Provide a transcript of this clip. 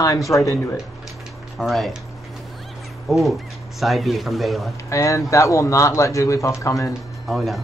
Times right into it. All right. Ooh, side B from Bayla. And that will not let Jigglypuff come in. Oh no.